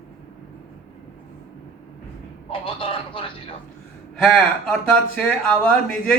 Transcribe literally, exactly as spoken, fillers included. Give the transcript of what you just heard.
অবতরণ করেছিল। হ্যাঁ, অর্থাৎ সে আবার নিজেই।